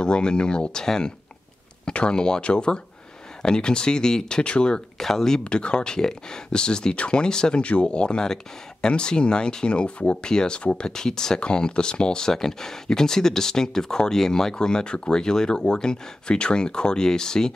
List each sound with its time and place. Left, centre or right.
0.0 s speech: left
4.9 s speech: centre
5.4 s speech: left
7.6 s speech: left